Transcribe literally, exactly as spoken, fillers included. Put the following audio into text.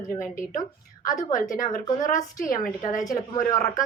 വേണ്ടിയിട്ടും അതുപോലെ തന്നെ അവർക്കൊന്ന് റെസ്റ്റ് ചെയ്യാൻ വേണ്ടിയിട്ട്, അതായത് ചിലപ്പം ഒരു ഉറക്കം.